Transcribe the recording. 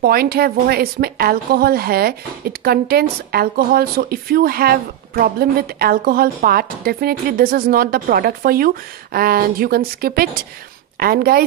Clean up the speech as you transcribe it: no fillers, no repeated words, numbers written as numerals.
Point है वो है इसमें alcohol है, it contains alcohol. So if you have problem with alcohol part, definitely this is not the product for you and you can skip it. And guys,